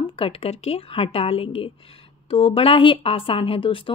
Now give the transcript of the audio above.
Cut करके हटा लेंगे। तो बड़ा ही आसान है दोस्तों।